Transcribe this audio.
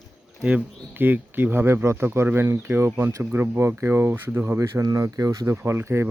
কীভাবে ব্রত করবেন, কেউ পঞ্চগ্রব্য, কেউ শুধু হবিষণ্ণ, কেউ শুধু ফল খেয়ে।